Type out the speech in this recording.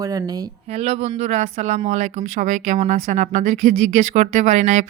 করে নেই। হ্যালো বন্ধুরা, আসসালামু আলাইকুম। সবাই কেমন আছেন? আপনাদেরকে জিজ্ঞেস করতে পারি নাই।